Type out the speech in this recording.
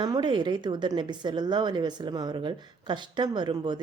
நம்முடைய இறை தூதர் நபி ஸல்லல்லாஹு அலைஹி வஸல்லம் அவர்கள் கஷ்டம் வரும்போது